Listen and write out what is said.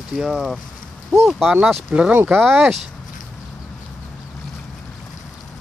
Dia. Panas blereng guys.